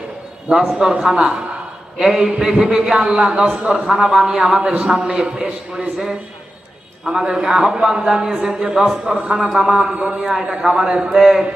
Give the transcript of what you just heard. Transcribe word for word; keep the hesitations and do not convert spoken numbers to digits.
দস্তরখানা। এই পৃথিবীকে আল্লাহ দস্তরখানা বানিয়ে আমাদের সামনে পেশ করেছে, আমাদেরকে আহ্বান জানিয়েছেন যে দস্তরখানা তামাম দুনিয়া, এটা খাবারের প্লেট।